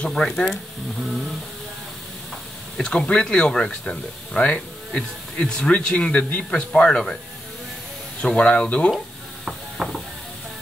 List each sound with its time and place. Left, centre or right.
0.0 s speech: centre
2.8 s speech: centre
8.2 s speech: centre
9.5 s ratchet: centre